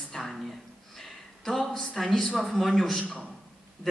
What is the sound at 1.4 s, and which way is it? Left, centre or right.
Speech, centre.